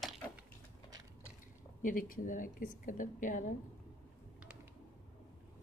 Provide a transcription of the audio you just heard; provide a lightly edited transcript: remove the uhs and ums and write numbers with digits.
ये देखिए ज़रा किस कदर प्यारा।